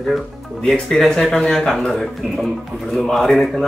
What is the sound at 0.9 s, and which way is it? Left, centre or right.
Speech, centre.